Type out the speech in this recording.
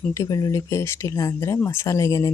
ಶುಂಠಿ ಬೆಳ್ಳುಳ್ಳಿ ಪೇಸ್ಟ್ ಇಲ್ಲ ಅಂದರೆ ಮಸಾಲೆಗೆ.